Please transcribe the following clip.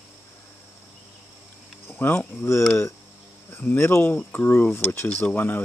Well, the middle groove, which is the one I